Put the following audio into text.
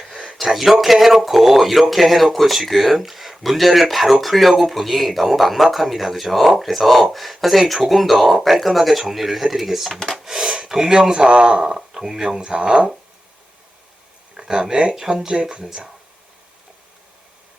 자, 이렇게 해놓고 지금 문제를 바로 풀려고 보니 너무 막막합니다. 그죠? 그래서 선생님이 조금 더 깔끔하게 정리를 해드리겠습니다. 동명사, 동명사, 그 다음에 현재 분사.